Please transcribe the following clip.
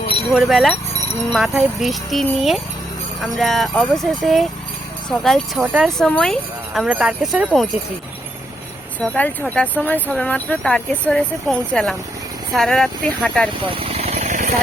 ভোরবেলা মাথায় বৃষ্টি নিয়ে আমরা অবশেষে সকাল 6টার সময় আমরা তারকেশ্বরে পৌঁছেছি। সকাল 6টার সময় সবেমাত্র তারকেশ্বর এসে পৌঁছালাম সারা রাত্রি হাঁটার পর।